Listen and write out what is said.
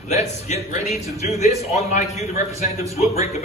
Let's get ready to do this. On my cue, the representatives will break the